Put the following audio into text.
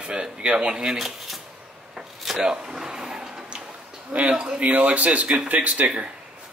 You got one handy? Get out. And, you know, like I said, it's a good pig sticker.